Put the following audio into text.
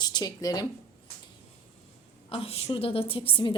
Çiçeklerim. Ah, şurada da tepsimi de.